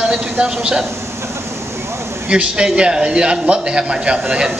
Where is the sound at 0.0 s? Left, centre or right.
Centre.